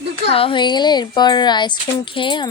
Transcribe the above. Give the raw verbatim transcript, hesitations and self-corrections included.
খাওয়া হয়ে গেলে এরপর আইসক্রিম খেয়ে।